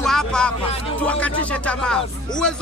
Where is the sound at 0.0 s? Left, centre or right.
Centre.